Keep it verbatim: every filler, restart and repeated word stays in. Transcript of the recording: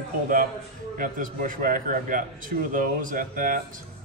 Pulled up, got this Bushwhacker. I've got two of those at that.